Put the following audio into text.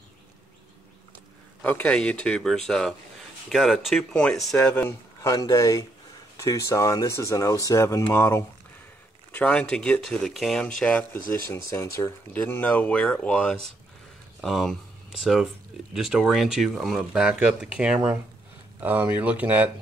Okay, YouTubers, got a 2.7 Hyundai Tucson. This is an 07 model. Trying to get to the camshaft position sensor. Didn't know where it was. So just to orient you, I'm going to back up the camera. You're looking at